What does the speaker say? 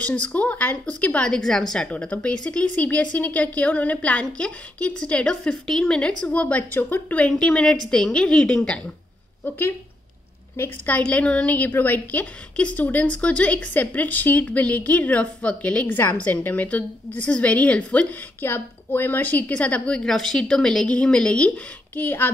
को एंड उसके बाद एग्जाम स्टार्ट हो रहा था। बेसिकली CBSE ने क्या किया, उन्होंने प्लान किया कि instead of 15 minutes वो बच्चों को 20 मिनट्स देंगे reading time. Okay, next guideline उन्होंने ये प्रोवाइड किया कि स्टूडेंट्स को जो एक सेपरेट शीट मिलेगी रफ वर्क के लिए एग्जाम सेंटर में। तो this is very helpful कि आप OMR sheet के साथ आपको एक रफ शीट तो मिलेगी ही मिलेगी कि आप।